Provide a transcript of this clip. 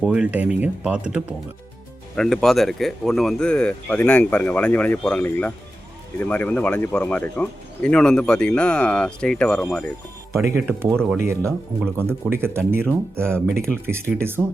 கோயில் டைமிங்கை பார்த்துட்டு போங்க. ரெண்டு பாதை இருக்குது. ஒன்று வந்து பார்த்திங்கன்னா இங்கே பாருங்கள், வளைஞ்சு வளைஞ்சு போகிறாங்க இல்லைங்களா, இது மாதிரி வந்து வளைஞ்சு போகிற மாதிரி இருக்கும். இன்னொன்று வந்து பார்த்திங்கன்னா ஸ்ட்ரெயிட்டாக வர்ற மாதிரி இருக்கும். படிக்கட்டு போகிற வழியெல்லாம் உங்களுக்கு வந்து குடிக்க தண்ணீரும் மெடிக்கல் ஃபெசிலிட்டிஸும்.